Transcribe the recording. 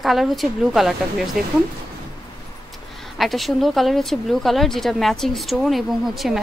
Colour হচ্ছে blue কালারটা viewers, দেখুন একটা সুন্দর কালার হচ্ছে ব্লু কালার, যেটা ম্যাচিং স্টোন এবং হচ্ছে।